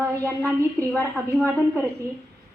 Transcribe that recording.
यांना मी त्रिवार अभिवादन करते.